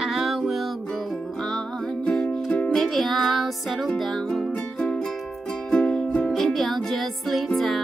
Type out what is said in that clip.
I will go on. Maybe I'll settle down. Maybe I'll just leave town.